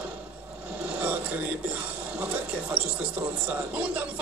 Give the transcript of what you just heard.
Ah, Cribbia, ma perché faccio ste stronzate?